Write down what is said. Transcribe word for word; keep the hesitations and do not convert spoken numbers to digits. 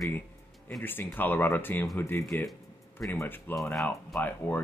Pretty interesting Colorado team who did get pretty much blown out by Oregon.